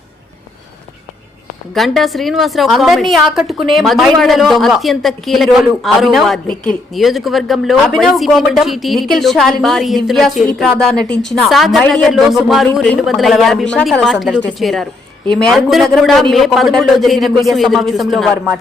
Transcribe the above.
గంటా శ్రీనివాసరావు అందరినీ ఆకట్టుకునే మధురవాడలో అత్యంత కీలకం హీరోలు అభినవ్, ఆరో వార్డు. నిఖిల్. నియోజకవర్గంలో అభినవ్ గోమఠం, వైసీపీ నుంచి నిఖిల్ శాలిని, టీడీపీలోకి భారీ ఎత్తున దివ్య చేరికలు. శ్రీప్రాద నటించిన my dear Sagar నగర్లో సుమారు దొంగ మూవీ టీం మంగళవారం 250 మంది విశాఖలో సందడి చేసింది. పార్టీలోకి చేరారు. ఈ మేరకు అందరూ కూడా మే నగరంలోని ఒక హోటల్లో జరిగిన 13వ తేదీ మీడియా కోసం ఎదురు చూస్తున్నారు. సమావేశంలో వారు.